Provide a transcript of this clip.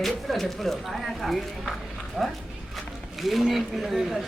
చెప్పులు.